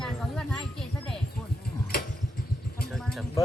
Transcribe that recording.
งานก็เฮือนให้เจแสดงคน